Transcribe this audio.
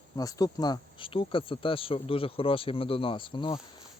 Наступна штука — це те, що дуже хороший медонос. Воно